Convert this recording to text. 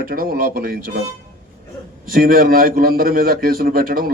పెట్టడం, లోపలేయించడం, సీనియర్ నాయకులందరి మీద కేసులు పెట్టడం.